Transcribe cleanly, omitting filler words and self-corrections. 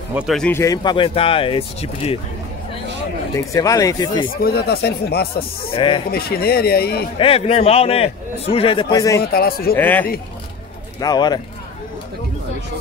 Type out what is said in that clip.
Motorzinho GM pra aguentar esse tipo de... Tem que ser valente, hein, filho? Essas coisas tá saindo fumaça. É. Eu mexi nele aí. É, normal, né? Suja aí depois, hein? Tá lá, sujou tudo ali. Da hora.